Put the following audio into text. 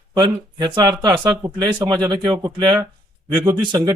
पण ह्याचा अर्थ असा कुठल्याही समाजाला किंवा कुठल्या वेगवेगळी संघटनेला.